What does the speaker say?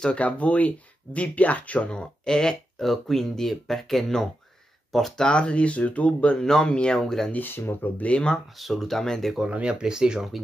Che a voi vi piacciono e quindi perché no portarli su YouTube non mi è un grandissimo problema assolutamente con la mia PlayStation, quindi.